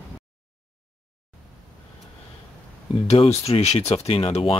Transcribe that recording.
Those three sheets of tin are the